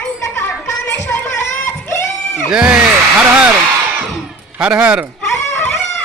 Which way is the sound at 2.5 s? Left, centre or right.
Centre.